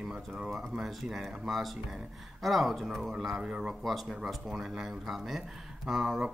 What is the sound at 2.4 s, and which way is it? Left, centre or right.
Speech, centre.